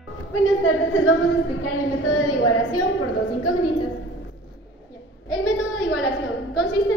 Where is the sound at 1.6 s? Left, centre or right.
Left.